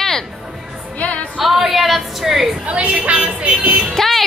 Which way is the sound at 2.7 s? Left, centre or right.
Right.